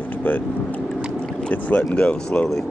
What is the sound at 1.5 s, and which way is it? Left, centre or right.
Speech, left.